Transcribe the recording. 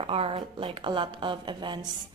Are like a lot of events.